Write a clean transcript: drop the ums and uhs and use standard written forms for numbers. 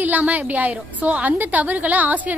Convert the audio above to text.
இல்லாம இப்படி ஆயிரும். சோ அந்த தவறுகளை ஆசிரியர்.